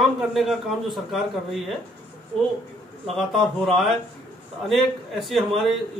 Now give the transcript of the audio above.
काम करने का काम जो सरकार कर रही है वो लगातार हो रहा है। अनेक ऐसी हमारे।